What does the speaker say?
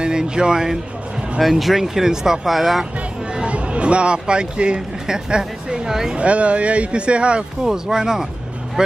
And enjoying and drinking and stuff like that. Nah, thank you. Say hi. Hello, yeah, you can say hi, of course, why not?